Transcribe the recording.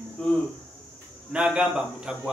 N'agamba mbu tagwa.